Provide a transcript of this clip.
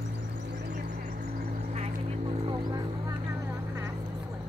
นี่ค่ะ ขาจะยืนตรงๆแล้วเพราะว่าถ้าเวลาขาสวย